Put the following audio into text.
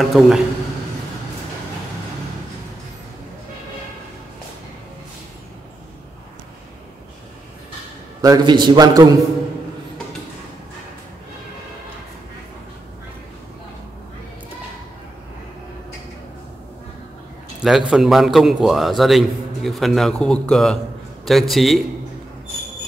Ban công này. Đây cái vị trí ban công. Đấy, cái phần ban công của gia đình, cái phần khu vực trang trí.